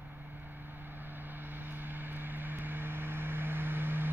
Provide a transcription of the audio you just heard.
(no speech)